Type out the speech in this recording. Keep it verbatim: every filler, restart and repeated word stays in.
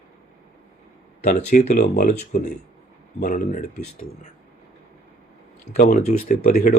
తన చేతిలో మలుచుకుని మనల్ని నడిపిస్తూ ఉన్నాడు. ఇంకా మనం చూస్తే పదిహేడవ.